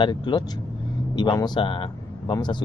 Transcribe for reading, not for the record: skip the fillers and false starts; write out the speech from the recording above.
El clutch y vamos a subir.